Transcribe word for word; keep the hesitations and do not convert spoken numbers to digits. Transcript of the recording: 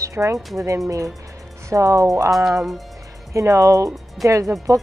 Strength within me. So, um, you know, there's a book.